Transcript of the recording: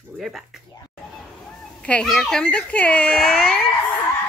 We'll be right back. Okay, here come the kids.